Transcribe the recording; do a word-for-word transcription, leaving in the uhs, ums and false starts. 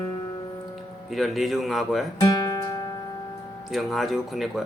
ပြီးတော့လေးကြိုးငါးကွက်ပြီးတော့ငါးကြိုးကိုးကွက်။